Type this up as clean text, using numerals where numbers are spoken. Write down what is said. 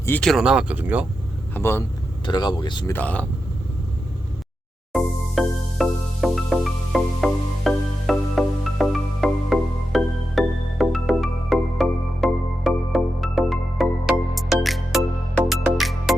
2km 남았거든요. 한번 들어가 보겠습니다.